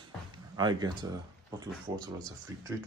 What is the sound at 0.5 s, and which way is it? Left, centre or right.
Speech, centre.